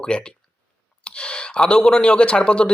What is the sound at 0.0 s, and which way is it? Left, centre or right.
Speech, left.